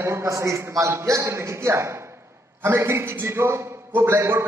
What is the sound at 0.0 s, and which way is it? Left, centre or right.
A man's voice, right.